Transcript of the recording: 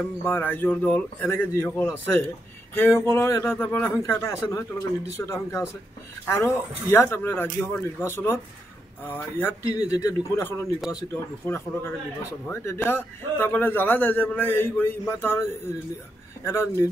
বা ৰাইজৰ দল এনেকৈ যিসকল আছে, সেইসকলৰ এটা তাৰমানে সংখ্যা এটা আছে নহয়, তেওঁলোকৰ নিৰ্দিষ্ট এটা সংখ্যা আছে। আৰু ইয়াত আপোনাৰ ৰাজ্যসভাৰ নিৰ্বাচনত ইয়াত যেতিয়া দুখন আসনৰ নিৰ্বাচিত, দুখন আসনৰ কাৰণে নিৰ্বাচন হয়, তেতিয়া তাৰমানে জনা যায় যে মানে এই ইমান তাৰ এটা।